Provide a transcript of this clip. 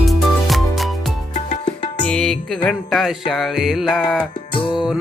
एक घंटा शाळेला, दोन.